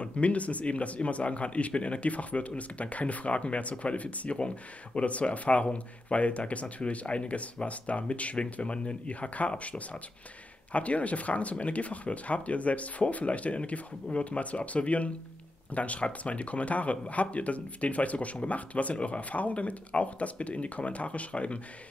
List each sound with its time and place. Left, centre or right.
0.0 s speech: left